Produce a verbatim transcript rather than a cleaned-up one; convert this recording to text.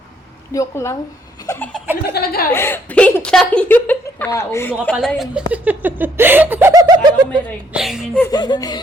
Joke lang. Ano ba talaga? Paint lang yun. Kaya ulo ka pala eh. Kala ko may red mens ka na.